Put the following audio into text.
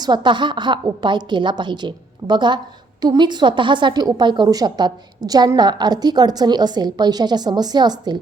स्वतः हा उपाय केला पाहिजे. बघा, तुम्हीच स्वतःसाठी उपाय करू शकतात. ज्यांना आर्थिक अडचणी असेल, पैशाच्या समस्या असतील.